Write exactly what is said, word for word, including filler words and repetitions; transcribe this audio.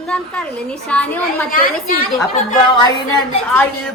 എനിക്കറിയില്ല. നിഷാനി മറ്റേത് സിധു. അപ്പൊ അതിനെ.